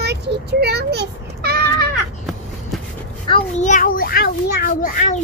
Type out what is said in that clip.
Teacher on this. Ah! Ow, ow, ow, ow, ow.